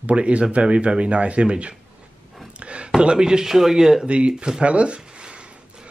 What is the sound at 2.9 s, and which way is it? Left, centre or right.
Speech, centre.